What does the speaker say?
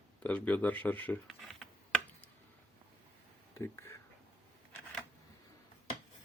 Też biodar szerszy. Tyk.